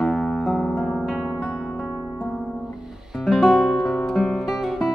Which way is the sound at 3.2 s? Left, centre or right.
Centre.